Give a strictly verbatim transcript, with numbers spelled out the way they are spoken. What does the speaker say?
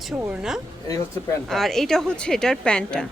ওড়না। এই হচ্ছে প্যান্ট। আর এটা হচ্ছে এটার প্যান্টটা।